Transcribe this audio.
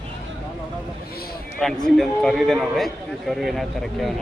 Friends, ಇಲ್ಲೊಂದು ಕರು ಇದೆ ನೋಡ್ರಿ. ಈ ಕರು ಏನು ಹೇಳ್ತಾರೆ ಕೇಳೋಣ.